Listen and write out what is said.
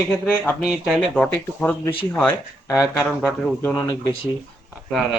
এক্ষেত্রে আপনি চাইলে ডটে একটু খরচ বেশি হয়, কারণ ডটের ওজন অনেক বেশি, আপনার।